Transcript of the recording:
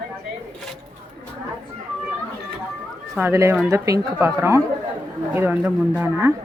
So அதிலே வந்து pink பார்க்குறோம். இது வந்து முந்தானை.